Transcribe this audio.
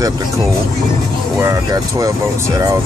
Receptacle where I got 12 volts at all.